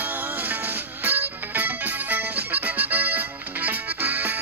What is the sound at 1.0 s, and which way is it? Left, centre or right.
Music, right.